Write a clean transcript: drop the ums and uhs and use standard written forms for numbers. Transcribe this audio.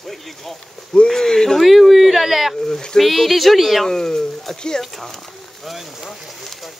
Ouais, il est grand. Oui, il a l'air. Mais il est joli, hein. À pied, hein.